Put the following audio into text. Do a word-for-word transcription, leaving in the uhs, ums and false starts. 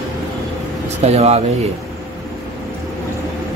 इसका जवाब है ये।